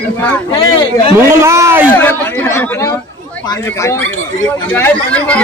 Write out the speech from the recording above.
মঙ্গল ভাই।